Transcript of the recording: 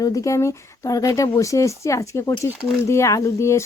ওদিকে আমি তরকারিটা বসে এসেছি। আজকে করছি কুল দিয়ে আলু দিয়ে।